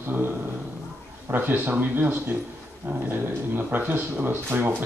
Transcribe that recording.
Профессор Медынский, именно профессор своего.